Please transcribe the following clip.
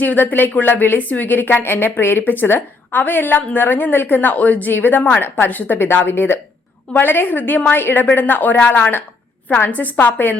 ജീവിതത്തിലേക്കുള്ള വിളി സ്വീകരിക്കാൻ എന്നെ പ്രേരിപ്പിച്ചത് അവയെല്ലാം നിറഞ്ഞു നിൽക്കുന്ന ഒരു ജീവിതമാണ് പരിശുദ്ധ പിതാവിന്റേത്. വളരെ ഹൃദ്യമായി ഇടപെടുന്ന ഒരാളാണ് ഫ്രാൻസിസ് പാപ്പയെന്ന്.